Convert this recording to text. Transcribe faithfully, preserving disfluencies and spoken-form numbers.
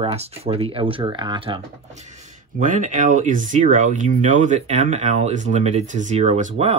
For the outer atom. When L is zero, you know that M L is limited to zero as well.